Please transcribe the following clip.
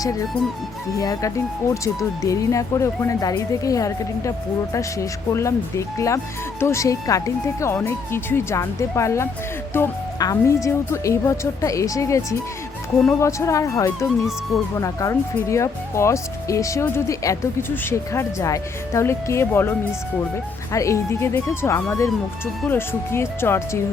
এরকম hair cutting করছে, তো দেরি না করে ওখানে দাঁড়িয়ে থেকে হেয়ার কাটিংটা পুরোটা শেষ করলাম, দেখলাম। তো সেই কাটিং থেকে অনেক কিছুই জানতে পারলাম। তো আমি যেহেতু এই বছরটা এসে গেছি, কোনো বছর আর হয়তো মিস করব না, কারণ free of cost এসেও যদি এত কিছু শেখার যায় তাহলে কে বলো মিস করবে। আর এই দিকে দেখেছো আমাদের মুখ চোখগুলো শুকিয়ে চরচির।